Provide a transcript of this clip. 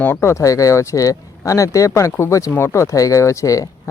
મોટો થઈ ગયો છે અને તે પણ ખૂબ જ મોટો થઈ ગયો છે.